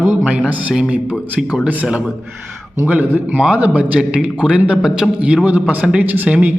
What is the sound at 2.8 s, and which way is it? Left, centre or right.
A man's voice, right.